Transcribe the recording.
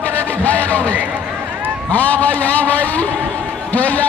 دی خیر ہووے۔ ہاں بھائی، ہاں بھائی، جوئیہ۔